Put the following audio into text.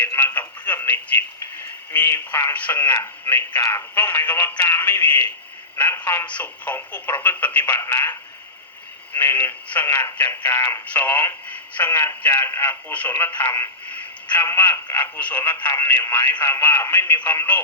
มากับเพื่อมในจิต มีความสงัดในกามก็หมายความว่ากามไม่มีนะความสุขของผู้ประพฤติปฏิบัตินะ หนึ่งสงัดจากกามสองสงัดจากอกุศลธรรม คำว่าอกุศลธรรมเนี่ยหมายความว่าไม่มีความโลภ